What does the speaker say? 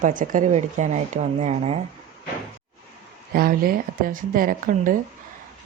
പച്ചക്കറി മേടിക്കാനായിട്ട് വന്നതാണ്. രാവിലെ അത്യാവശ്യം തിരക്കുണ്ട്.